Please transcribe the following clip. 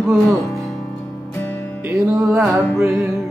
Book in a library.